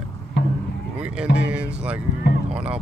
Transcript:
We Indians, like, we on our